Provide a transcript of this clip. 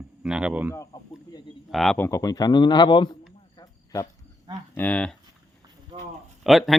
นะครับผม ก็ขอบคุณผู้ใหญ่ใจดี ครับผมขอบคุณอีกครั้งหนึงนะครับผม มากๆครับ ครับ อ่ะ เออ แล้วก็ เออทาง